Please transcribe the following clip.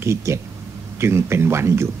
ที่ 7 จึงเป็นวันหยุด